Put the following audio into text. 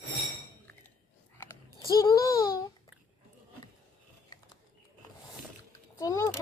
Chini. Chini.